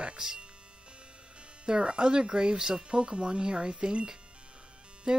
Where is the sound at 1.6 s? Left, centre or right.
Right.